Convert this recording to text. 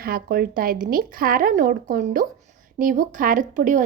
ಹಾಕ್ಕೊಳ್ತಾ ಇದ್ದೀನಿ. ಖಾರ ನೋಡಿಕೊಂಡು ನೀವು ಖಾರದ ಪುಡಿ.